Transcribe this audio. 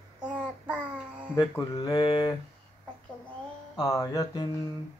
बिकुल्ले आयतिन।